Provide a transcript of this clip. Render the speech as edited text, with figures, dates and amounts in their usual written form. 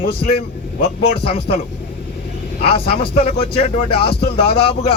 ముస్లిం వక్ఫ్ board సంస్థలు, ఆ సంస్థలకు వచ్చేటువంటి ఆస్తులు దాదాపుగా.